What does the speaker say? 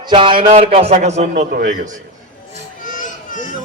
চায়নার কাছাকাছি উন্নত হয়ে গেছে।